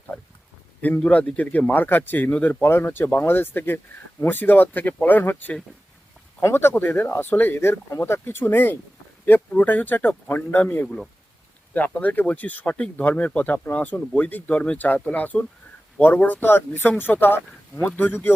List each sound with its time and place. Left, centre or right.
0.9 s speech: left
2.6 s speech: left
10.8 s speech: centre
11.7 s speech: left